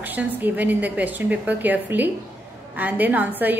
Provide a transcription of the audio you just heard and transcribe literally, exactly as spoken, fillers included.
Instructions given in the question paper carefully and then answer.